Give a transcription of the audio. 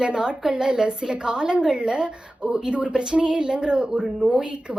நாட்கள்ல இல்ல சில காலங்கள்ல இது ஒரு பிரச்சனையே இல்லைங்கிற ஒரு நோய்க்கு.